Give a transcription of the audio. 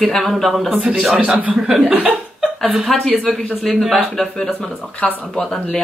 Geht einfach nur darum, dass du dich Sonst hätte ich auch nicht anfangen können. Ja. Also Patti ist wirklich das lebende Beispiel dafür, dass man das auch krass an Bord dann lernt.